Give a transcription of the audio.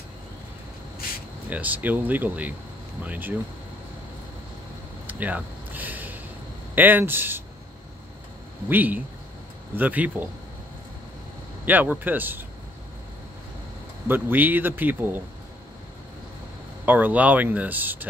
Yes, illegally, mind you. Yeah. And we, the people, yeah, we're pissed. But we, the people, are allowing this to